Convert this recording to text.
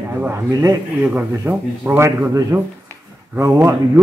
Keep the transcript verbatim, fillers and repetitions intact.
अब हामीले उयो गर्दैछौँ, प्रोभाइड गर्दैछौँ र उहाँ यो।